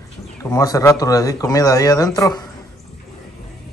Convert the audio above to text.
Como hace rato le di comida ahí adentro.